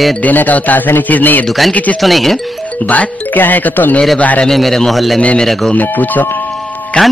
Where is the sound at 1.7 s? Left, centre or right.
Left.